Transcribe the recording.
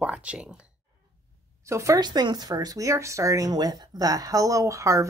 Watching. So first things first, we are starting with the Hello Harvest.